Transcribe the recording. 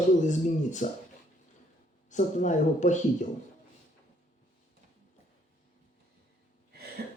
Забыл измениться. Сатана его похитил.